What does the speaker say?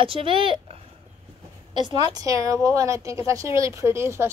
Much of it, it's not terrible, and I think it's actually really pretty, especially.